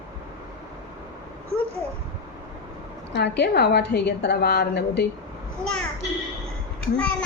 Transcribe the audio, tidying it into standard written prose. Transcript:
હા, કેમ આવા થઈ ગયા તારા વાર ને બધી?